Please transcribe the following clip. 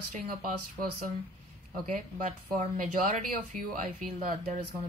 A past person, okay? But for majority of you, I feel that there is going to